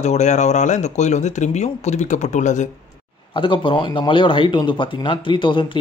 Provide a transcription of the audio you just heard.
உடையார் அவரால் இந்த கோயில் வந்து திரும்பியும் புதுப்பிக்கப்பட்டுள்ளது. அதுக்கப்புறம் இந்த மலையோட ஹைட் வந்து பார்த்திங்கன்னா 3300.